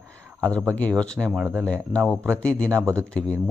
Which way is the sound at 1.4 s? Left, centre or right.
Right.